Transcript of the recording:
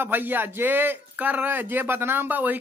भैया, जे कर जे बदनाम बा वही।